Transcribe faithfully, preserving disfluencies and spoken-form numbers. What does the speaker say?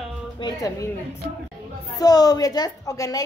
Wait a minute. So we are just organizing.